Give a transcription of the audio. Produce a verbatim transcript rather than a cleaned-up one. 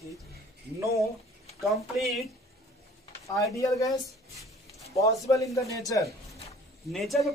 No complete ideal gas possible in the nature. Nature में।